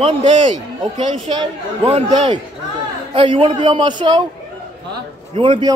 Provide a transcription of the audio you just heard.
One day, okay, Shay? One day. Hey, you want to be on my show? Huh? You want to be on